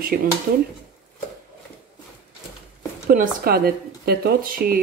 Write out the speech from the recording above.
Și untul până scade de tot și